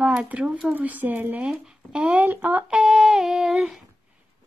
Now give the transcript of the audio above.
4 păpușele LOL.